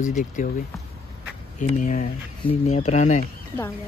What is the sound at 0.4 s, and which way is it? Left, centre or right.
Speech, left.